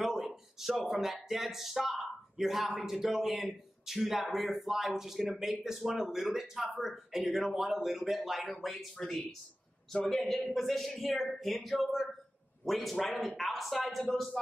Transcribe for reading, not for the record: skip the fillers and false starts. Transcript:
Going. So from that dead stop, you're having to go in to that rear fly, which is going to make this one a little bit tougher, and you're going to want a little bit lighter weights for these. So again, get in position here, hinge over, weights right on the outsides of those thighs.